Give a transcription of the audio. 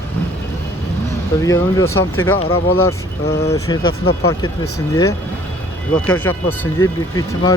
Tabii yanılmıyorsam tekrar arabalar şey tarafında park etmesin diye, blokaj yapmasın diye büyük bir ihtimal.